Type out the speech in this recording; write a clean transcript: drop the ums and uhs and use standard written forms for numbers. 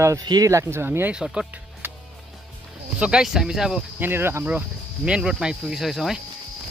फेरि लाग्छौँ हामी है shortcut. So guys, हामी चाहिँ अब यहाँनिर हाम्रो मेन रोडमा आइपुगिसकेको छौँ है।